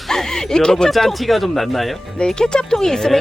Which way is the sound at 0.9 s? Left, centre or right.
Centre.